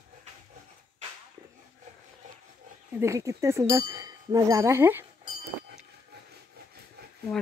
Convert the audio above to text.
ये देखिए कितने सुंदर नज़ारा है।